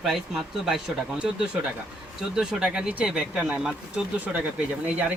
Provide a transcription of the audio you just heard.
Price মাত্র 2200 টাকা, 1400 টাকা। 1400 টাকা নিচে এই ব্যাগটা নাই, মাত্র 1400 টাকা পেয়ে যাবেন। এই যে আরেক।